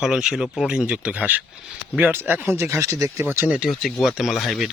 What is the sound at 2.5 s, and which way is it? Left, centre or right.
Speech, right.